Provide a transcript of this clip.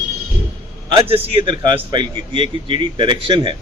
اج اسیں ایہہ درخواست فائل کیتی ہے کہ جیہڑی ڈائریکشن ہے۔